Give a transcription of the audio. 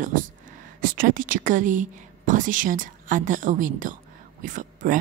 Strategically positioned under a window with a.